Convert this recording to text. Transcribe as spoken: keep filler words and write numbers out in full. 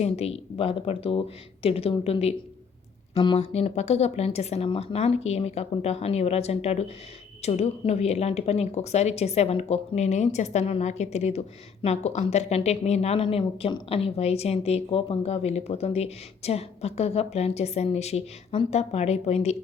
జయంతి బాధపడుతూ తిడుతూ ఉంటుంది. అమ్మ, నేను పక్కగా ప్లాన్ చేశానమ్మా, నాన్నకి ఏమీ కాకుండా అని యువరాజ్ అంటాడు. చూడు, నువ్వు ఎలాంటి పని ఇంకొకసారి చేసావనుకో, నేనేం చేస్తానో నాకే తెలీదు. నాకు అందరికంటే మీ నాన్ననే ముఖ్యం అని వైజయంతి కోపంగా వెళ్ళిపోతుంది. చ, పక్కగా ప్లాన్ చేశాను నిషి, అంతా పాడైపోయింది.